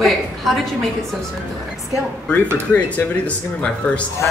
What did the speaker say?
Wait, how did you make it so circular? Skill. Free for creativity, this is going to be my first